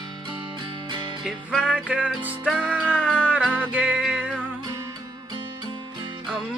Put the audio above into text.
If I could start again, a